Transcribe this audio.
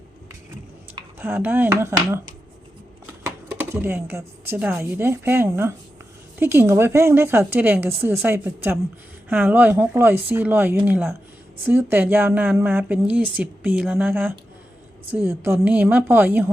ทาได้เนาะค่ะเนาะ เจ๊แดงก็จะได้อยู่เด้แพงเนาะ ที่กิ่งก็ไว้แพงได้ค่ะเจ๊แดงก็ซื้อใส่ประจำ500 600 400อยู่นี่ล่ะ ซื้อแต่ยาวนานมาเป็น20 ปีแล้วนะคะ ซื้อตอนนี้มาพอยี่ห้อ